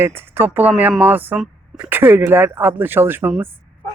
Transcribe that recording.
Evet, top bulamayan masum köylüler adlı çalışmamız.